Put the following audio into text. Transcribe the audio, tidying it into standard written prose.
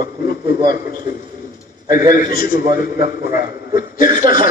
কুলুপ ব্যবহার করছইন, আজকাল টিস্যু ব্যবহার এগুলা করা, প্রত্যেকটা কাজ।